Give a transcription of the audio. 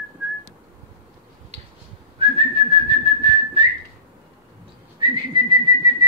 (no speech)